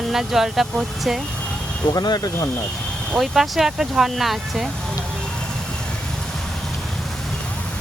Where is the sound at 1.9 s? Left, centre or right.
Left.